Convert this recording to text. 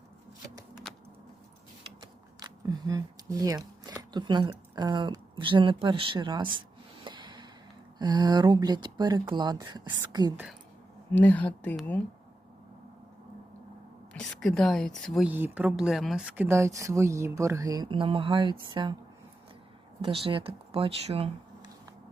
Угу, є. Тут вже не перший раз роблять переклад, скид негативу, скидають свої проблеми, скидають свої борги, намагаються, даже я так бачу.